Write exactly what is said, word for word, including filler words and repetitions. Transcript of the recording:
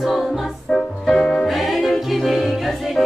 Olmaz. Benim kimi güzeli.